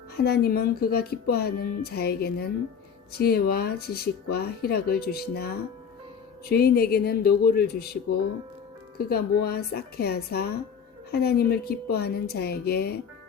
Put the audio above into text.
하나님은 그가 기뻐하는 자에게는 지혜와 지식과 희락을 주시나 죄인에게는 노고를 주시고 그가 모아 쌓게 하사 하나님을 기뻐하는 자에게